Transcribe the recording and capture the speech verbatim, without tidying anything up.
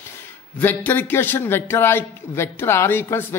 Vector equation vector I vector r equals.